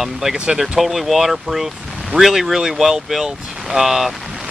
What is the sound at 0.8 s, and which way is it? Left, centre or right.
Speech, centre.